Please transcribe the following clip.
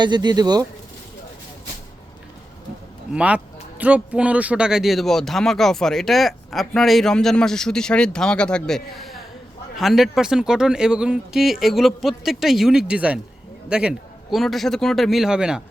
প্রাইসে দিয়ে দেবো মাত্র 1500 টাকায় দিয়ে দেবো, ধামাকা অফার। এটা আপনার এই রমজান মাসে সুতি শাড়ির ধামাকা থাকবে, 100% কটন এবং কি এগুলো প্রত্যেকটা ইউনিক ডিজাইন। দেখেন কোনোটার সাথে কোনোটার মিল হবে না।